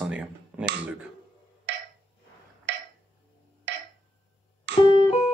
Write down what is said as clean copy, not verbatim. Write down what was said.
Nézzük.